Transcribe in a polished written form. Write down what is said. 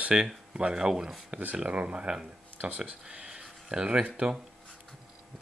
C valga 1. Este es el error más grande. Entonces, el resto.